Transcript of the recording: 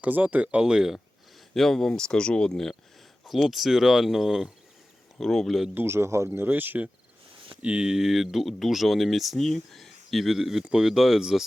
Казати, але я вам скажу одне. Хлопці реально роблять дуже гарні речі, і дуже вони міцні, і відповідають за